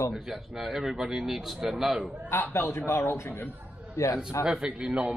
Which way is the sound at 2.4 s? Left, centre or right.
Left.